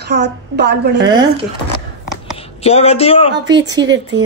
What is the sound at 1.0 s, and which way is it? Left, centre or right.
Speech, centre.